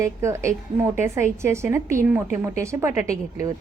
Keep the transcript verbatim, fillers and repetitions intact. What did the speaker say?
एक एक मोठ्या साईजचे असे ना तीन मोठे मोठे असे बटाटे घेतले होते.